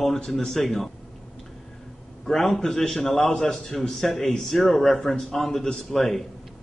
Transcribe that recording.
Components in the signal. Ground position allows us to set a zero reference on the display.